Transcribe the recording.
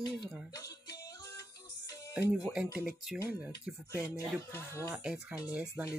Un niveau intellectuel qui vous permet de pouvoir être à l'aise dans les